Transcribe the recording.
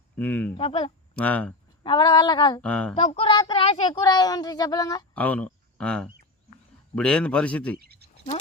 చెప్పలేం. ఎవడి వల్ల కాదు. తక్కువ రాత్రి రాసి ఎక్కువ రాయి అంటే చెప్పలేంగా. అవును. ఇప్పుడు ఏంది పరిస్థితి?